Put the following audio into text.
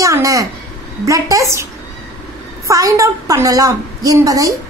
Blood test find out பண்ணலாம் என்பதை.